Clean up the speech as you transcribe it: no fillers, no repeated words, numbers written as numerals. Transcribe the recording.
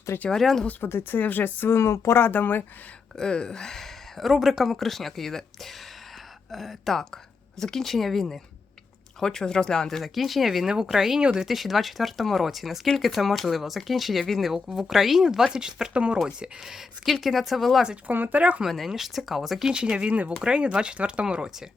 Третій варіант, господи, це я вже своїми порадами, рубриками кришняк їде. Так, закінчення війни. Хочу розглянути закінчення війни в Україні у 2024 році. Наскільки це можливо? Закінчення війни в Україні у 2024 році. Скільки на це вилазить в коментарях мене, ніж цікаво. Закінчення війни в Україні у 2024 році.